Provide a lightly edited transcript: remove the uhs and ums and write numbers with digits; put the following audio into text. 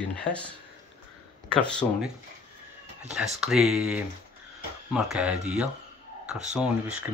النحاس كرفسوني، هاد النحاس قديم، ماركة عادية، كرسوني باش.